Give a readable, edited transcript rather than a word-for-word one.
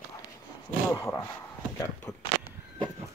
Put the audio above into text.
Oh, hold on. I gotta put.